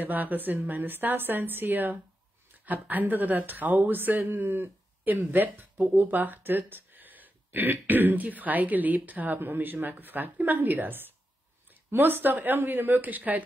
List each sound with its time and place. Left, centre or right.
0.0 s speech: right